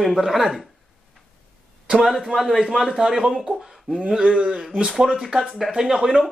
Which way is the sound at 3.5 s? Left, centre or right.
Centre.